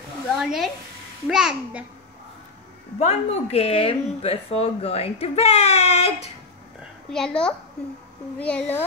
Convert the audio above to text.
Orange, red. One more game before going to bed. Yellow, yellow.